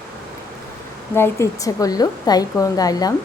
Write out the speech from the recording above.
গাইতে ইচ্ছে করলো তাই গাইলাম।